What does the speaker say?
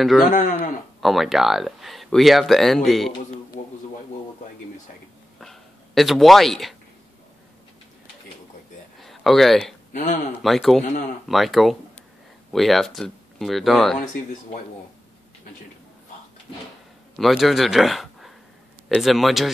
Andrew? No. Oh my god. We have to end it. What was the white wool look like? Give me a second. It's white. Okay, it looked like that. Okay. No. Michael. No. Michael. We have to. We're done. I want to see if this is white wool. Fuck. Is it?